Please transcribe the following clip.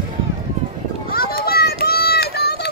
All the way, boys! All the